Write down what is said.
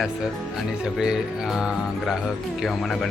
असतात आणि सगळे ग्राहक किंवा म्हणा.